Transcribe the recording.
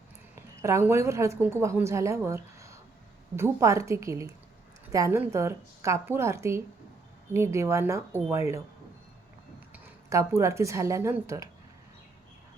रांगोळीवर हळद कुंकू वाहून झाल्यावर धूप आरती केली. त्यानंतर कापूर आरतीनी देवांना ओवाळलं. कापूर आरती झाल्यानंतर.